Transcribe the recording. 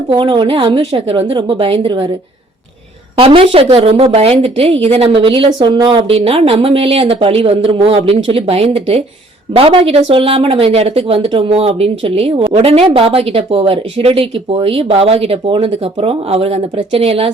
போன உடனே அமீர் ஷக்கர் வந்து ரொம்ப பயந்துருவாரு. அமீர் ஷக்கர் ரொம்ப பயந்துட்டு, இதை நம்ம வெளியில சொன்னோம் அப்படின்னா நம்ம மேலே அந்த பழி வந்துருமோ அப்படின்னு சொல்லி பயந்துட்டு, பாபா கிட்ட சொல்லாம நம்ம இந்த இடத்துக்கு வந்துட்டோமோ அப்படின்னு சொல்லி உடனே பாபா கிட்ட போவார். ஷிரடிக்கு போய் பாபா கிட்ட போனதுக்கு அப்புறம் அவருக்கு அந்த பிரச்சனையெல்லாம்